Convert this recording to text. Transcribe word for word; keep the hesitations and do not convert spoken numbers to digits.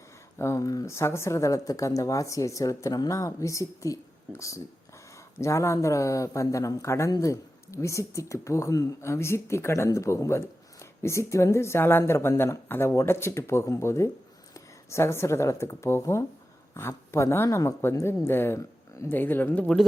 சகசரதளத்துக்கு அந்த வாசியை செலுத்தினோம்னா விசித்தி ஜாலாந்தர பந்தனம் கடந்து விசித்திக்கு போகும். விசித்தி கடந்து போகும்போது, விசித்தி வந்து ஜாலாந்தர பந்தனம், அதை உடச்சிட்டு போகும்போது சகசரதளத்துக்கு போகும். அப்போ தான் நமக்கு வந்து இந்த இந்த இதிலிருந்து விடுதலை.